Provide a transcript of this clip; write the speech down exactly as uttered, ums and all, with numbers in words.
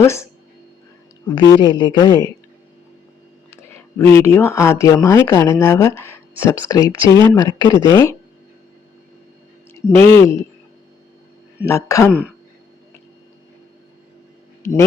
വിരലുകൾ. വീഡിയോ ആദ്യമായി കാണുന്നവർ സബ്സ്ക്രൈബ് ചെയ്യാൻ മറക്കരുതേ. നെയിൽ, നഖം.